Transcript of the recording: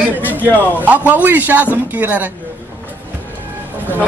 Ọkwa isi azụ m ka ị rere.